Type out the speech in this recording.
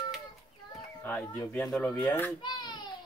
Ay, Dios, viéndolo bien.